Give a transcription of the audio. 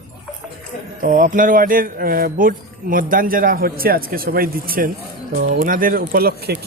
তো আপনার ওয়ার্ডের ভোট মতদান যারা হচ্ছে আজকে সবাই দিচ্ছেন, তো ওনাদের উপলক্ষে কি?